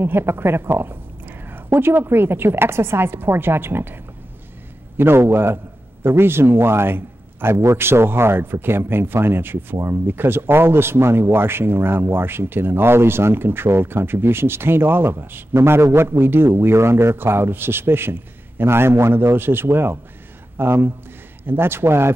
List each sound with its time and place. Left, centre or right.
0.0 s a man's voice: right